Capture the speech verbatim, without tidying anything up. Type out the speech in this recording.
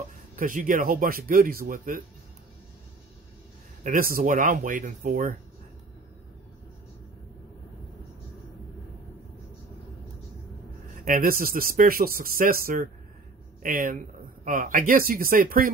because you get a whole bunch of goodies with it. And this is what I'm waiting for. And this is the spiritual successor, and uh, I guess you could say pretty